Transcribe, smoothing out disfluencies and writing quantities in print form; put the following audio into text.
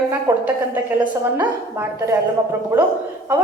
ಕೊಡ್ತಕ್ಕಂಥ ಕೆಲಸವನ್ನು ಮಾಡ್ತಾರೆ ಅಲ್ಲಮ ಪ್ರಭುಗಳು. ಅವರು.